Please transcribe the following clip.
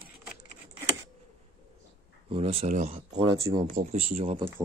Voilà, ça a l'air relativement propre ici, il n'y aura pas de problème.